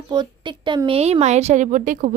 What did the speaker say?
প্রত্যেকটা মেয়েই মায়ের শাড়ি পরতে খুবই।